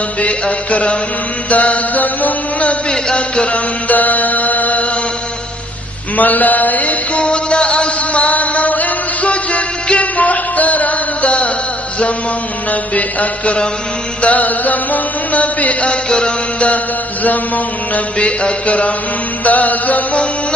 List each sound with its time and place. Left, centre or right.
0.2 s mantra: left
2.9 s music: centre
6.1 s music: left
12.9 s mantra: left
14.2 s chant: left
16.1 s music: centre
17.9 s mantra: left
19.4 s music: left